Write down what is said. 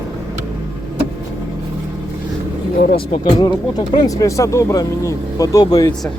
Зараз покажу роботу. В принципі, все добре, мені подобається.